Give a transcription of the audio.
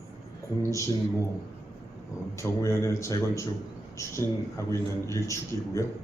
공신모 경우연의 재건축 추진하고 있는 일축이고요.